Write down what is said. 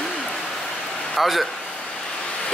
How's it?